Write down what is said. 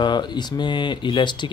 इसमें इलास्टिक।